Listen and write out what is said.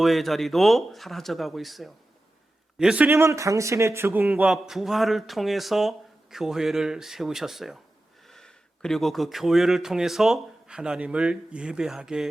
자리도 사라져가고 있어요. 예수님은 당신의 죽음과 부활을 통해서 교회를 세우셨어요. 그리고 그 교회를 통해서 하나님을 예배하게